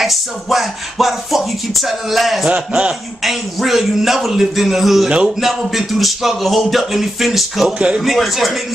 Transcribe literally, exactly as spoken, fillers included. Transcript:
Ask yourself why? Why the fuck you keep telling lies? Nigga, you ain't real. You never lived in the hood. Nope. Never been through the struggle. Hold up, let me finish, cuz. Okay. Niggas just make me.